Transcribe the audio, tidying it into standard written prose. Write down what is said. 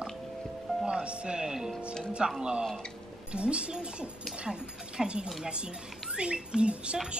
哇塞，成长了。读心术，就看清楚人家心。C 隐身术。